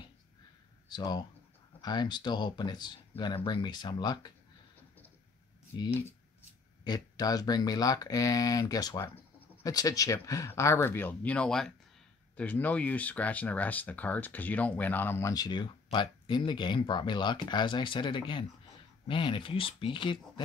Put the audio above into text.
So I'm still hoping it's going to bring me some luck. It does bring me luck, and guess what? It's a chip. I revealed. You know what? There's no use scratching the rest of the cards because you don't win on them once you do. But in the game, brought me luck, as I said it again. Man, if you speak it,